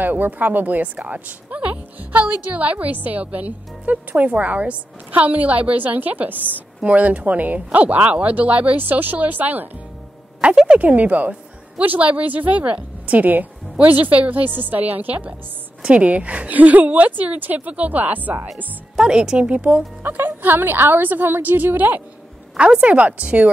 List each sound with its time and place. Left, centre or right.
0.0 s a woman's voice: right
10.4 s a woman's voice: centre
10.8 s a woman's voice: right
18.9 s a woman's voice: centre
20.0 s a woman's voice: right
22.6 s a woman's voice: right